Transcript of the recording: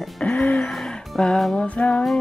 Vamos a ver.